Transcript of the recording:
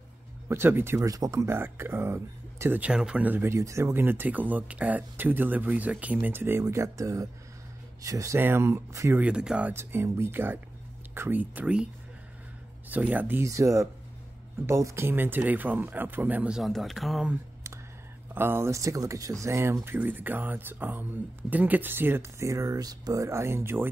What's up, YouTubers? Welcome back to the channel for another video. Today we're going to take a look at two deliveries that came in today. We got the Shazam Fury of the Gods and we got Creed 3. So yeah, these both came in today from Amazon.com. Let's take a look at Shazam Fury of the Gods. Didn't get to see it at the theaters, but I enjoyed